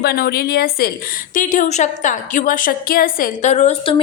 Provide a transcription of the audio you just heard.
बनवलेली असेल ती ठेवू शकता किंवा शक्य असेल तर रोज तुम्ही.